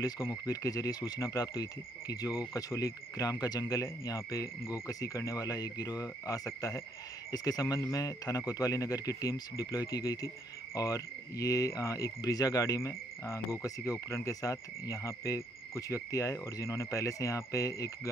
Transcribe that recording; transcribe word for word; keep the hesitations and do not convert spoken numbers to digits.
Police को मुखबिर के जरिए सूचना प्राप्त हुई थी कि जो कछोली ग्राम का जंगल है, यहाँ पे गोकशी करने वाला एक गिरोह आ सकता है। इसके संबंध में थाना कोतवाली नगर की टीम्स डिप्लॉय की गई थी और ये एक ब्रीजा गाड़ी में गोकशी के उपकरण के साथ यहाँ पे कुछ व्यक्ति आए और जिन्होंने पहले से यहाँ पे एक।